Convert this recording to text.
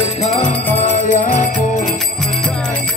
Mayapur.